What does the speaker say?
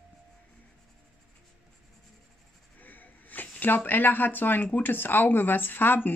Ich glaube, Ella hat so ein gutes Auge, was Farben